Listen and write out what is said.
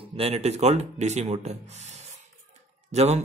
then it is called DC motor. जब हम